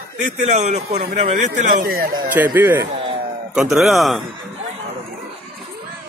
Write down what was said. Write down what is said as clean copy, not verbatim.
De este lado de los conos, mirá, de este lado. Che, pibe, controlá.